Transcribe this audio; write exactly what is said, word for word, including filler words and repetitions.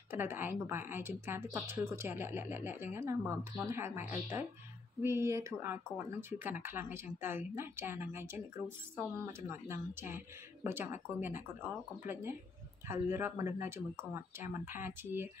ទៅនៅតែឯងពិបាកឯងជួនកាលទៅគាត់ឈឺគាត់ចេះលាក់លាក់លាក់លាក់អញ្ចឹងណាមើលធ្ងន់ហៅម៉ែឪទៅវាធ្វើឲ្យគាត់នឹងឈឺកាន់តែខ្លាំងអីចឹងទៅណាចាហ្នឹងហើយអញ្ចឹងអ្នកគ្រូសុំមួយចំណុចហ្នឹងចាបើចង់ឲ្យកូនមានអនាគតល្អកុំភ្លេចណាត្រូវរកមនុស្សនៅជាមួយគាត់ចាមិនថាជា។